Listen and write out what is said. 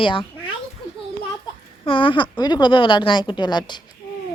ஐயா, ஆஹா, வீட்டுக்குள்ளே போய் விளையாடு, நாய்க்குட்டி விளையாட்டு.